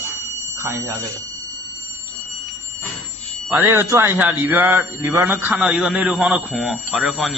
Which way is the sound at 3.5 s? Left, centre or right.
Centre.